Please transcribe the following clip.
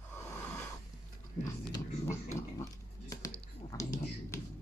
Везде шуршок, дискотека.